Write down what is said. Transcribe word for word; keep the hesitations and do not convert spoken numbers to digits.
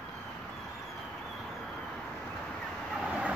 (no speech)